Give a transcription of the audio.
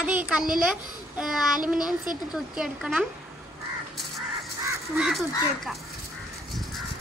അത് ഈ കല്ലിൽ അലുമിനിയം സീറ്റ് തൂക്കിയെടുക്കണം. നമുക്ക് തൂക്കിയെടുക്കാം.